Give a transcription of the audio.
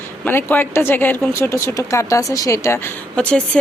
মানে কয়েকটা জায়গায় এরকম ছোট ছোট কাটা আছে, সেটা হচ্ছে।